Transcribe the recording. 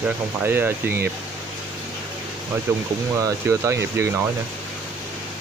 Chứ không phải chuyên nghiệp. Nói chung cũng chưa tới nghiệp dư nổi nữa.